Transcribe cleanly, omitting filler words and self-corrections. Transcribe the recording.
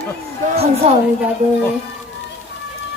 감사합니다. 네.